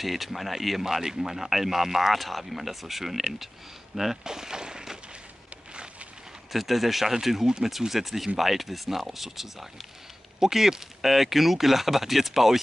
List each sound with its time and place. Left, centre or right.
0.0 s speech: centre
4.2 s speech: right
6.5 s speech: centre